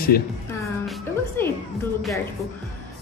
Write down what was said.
Ah, eu gostei do lugar, tipo,